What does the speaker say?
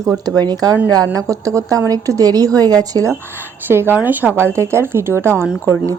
করতে পারিনি, কারণ রান্না করতে করতে আমার একটু দেরি হয়ে গেছিলো, সেই কারণে সকাল থেকে আর ভিডিওটা অন করিনি।